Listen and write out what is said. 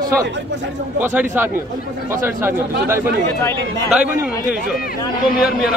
Sir पछाडि सार्ने हो, पछाडि सार्ने हो। हिजो दाइ पनि हुनुहुन्थ्यो, हिजो उपमेयर मेयर।